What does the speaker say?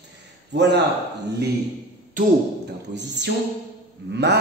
Voilà les taux d'imposition.